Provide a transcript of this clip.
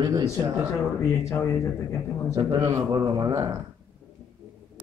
Y chao. Y chao, y ya te quedaste. Después no me acuerdo más nada.